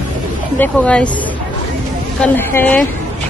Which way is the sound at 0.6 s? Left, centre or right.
Centre.